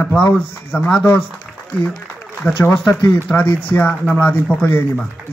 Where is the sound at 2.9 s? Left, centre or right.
Left.